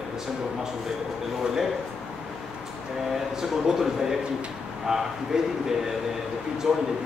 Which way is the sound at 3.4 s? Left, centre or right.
Centre.